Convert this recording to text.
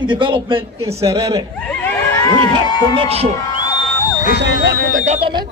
Development in Serere. We have connection. We shall work with the government.